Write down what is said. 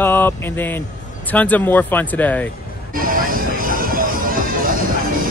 Up, and then tons of more fun today.